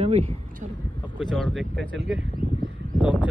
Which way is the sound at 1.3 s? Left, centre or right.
Centre.